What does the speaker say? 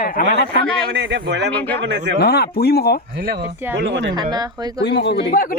আমাৰ ঘৰত খাম। মানে এতিয়া ব্ৰইলাৰ মাংস বনাইছে। নহয়, নহয়, পুৰিম আকৌ। এতিয়া খানা হৈ গ'ল। পুৰিম আকৌ গোটেই।